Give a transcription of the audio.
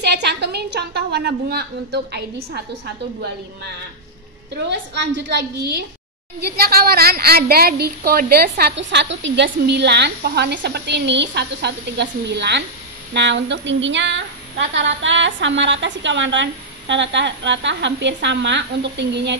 Saya cantumin contoh warna bunga untuk ID 1125. Terus lanjut lagi. Selanjutnya kawaran ada di kode 1139, pohonnya seperti ini, 1139. Nah, untuk tingginya rata-rata sama rata sih kawaran, rata-rata hampir sama untuk tingginya.